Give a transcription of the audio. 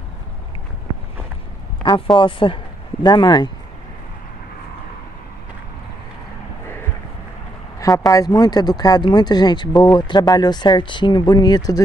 A fossa da mãe. Rapaz muito educado, muita gente boa, trabalhou certinho, bonito, do